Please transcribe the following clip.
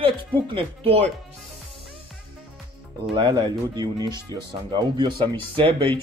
Rex pukne, to je... Lele, ljudi, uništio sam ga, ubio sam i sebe i